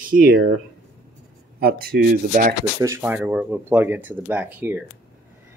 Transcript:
Here up to the back of the fish finder where it will plug into the back here.